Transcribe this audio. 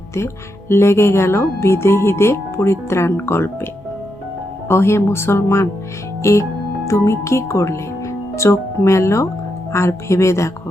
লেগে গেল বিদেহীদের পরিত্রাণকল্পে। ওহে মুসলমান, এ তুমি কি করলে? চোখ মেলো আর ভেবে দেখো।